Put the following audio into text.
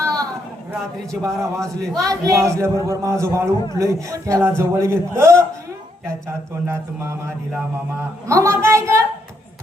रात्रीचे 12 वाजले. वाजले. वाजल्याबरोबर माझं बाळ उठलंय, त्याला जवळ घेतलं, त्याच्या तोंडात मामा दिला, मामा. मामा काय ग?